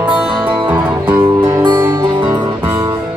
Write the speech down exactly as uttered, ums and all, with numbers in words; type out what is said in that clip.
(no speech)